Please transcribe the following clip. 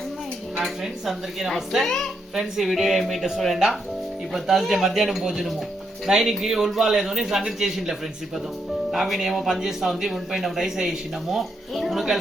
Hi friends, అందరికీ నమస్తే. Friends, ఈ వీడియో ఏమిటో చూడండి. ఇప్పుడు థర్స్డే మధ్యాహ్నం భోజనము. నైన్కి ఉల్బాలేదు అని సంగతి చేసిండ్లే ఫ్రెండ్స్. ఇప్పుడు నావిని ఏమో పని చేస్తా ఉంది. ఉండిపోయినాం, రైస్ వేసినాము, మునక్కాయలు.